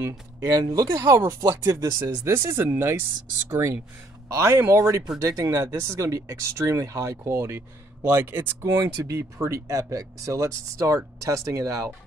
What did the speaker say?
And look at how reflective this is. This is a nice screen. I am already predicting that this is going to be extremely high quality. Like, it's going to be pretty epic. So let's start testing it out.